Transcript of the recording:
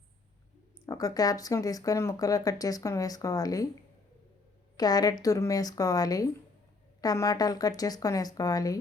ఒక క్యాప్సికమ్ తీసుకొని ముక్కలుగా కట్ చేసుకొని వేసుకోవాలి. క్యారెట్ తురిమేసుకోవాలి. టమాటాలు కట్ చేసుకొని వేసుకోవాలి.